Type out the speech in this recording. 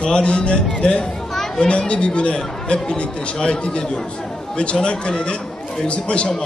Tarihine de önemli bir güne hep birlikte şahitlik ediyoruz. Ve Çanakkale'de Fevzi Paşa.